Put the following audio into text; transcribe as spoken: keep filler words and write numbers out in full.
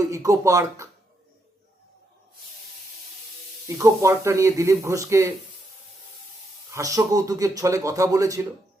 Eco park, eco পার্কটা নিয়ে দিলীপ ঘোষকে হাস্যকৌতুকের ছলে কথা বলেছিল।